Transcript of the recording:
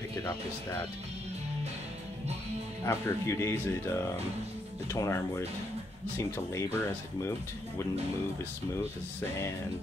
Picked it up is that after a few days, the tonearm would seem to labor as it moved. It wouldn't move as smooth as, and